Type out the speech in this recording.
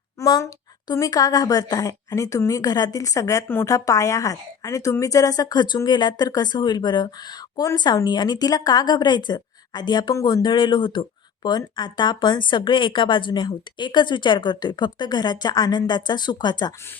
मग तुम्ही का घाबरताय? आणि तुम्ही घरातील सगळ्यात मोठा पाय आहात आणि तुम्ही जर असं खचून गेलात तर कसं होईल बरं? कोण सावनी आणि तिला का घाबरायचं? आधी आपण गोंधळलेलो होतो, पण आता आपण सगळे एका बाजूने आहोत. एकच विचार करतोय, फक्त घराच्या आनंदाचा, सुखाचा.